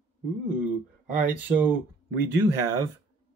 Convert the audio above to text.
Ooh. All right, so we do have